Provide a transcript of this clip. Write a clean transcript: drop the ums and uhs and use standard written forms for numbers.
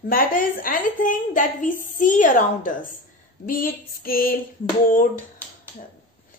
Matter is anything that we see around us, be it scale, board,